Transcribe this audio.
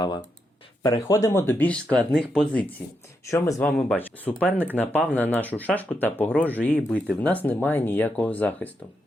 Переходимо до більш складних позицій. Що ми з вами бачимо? Суперник напав на нашу шашку та погрожує її бити. В нас немає ніякого захисту.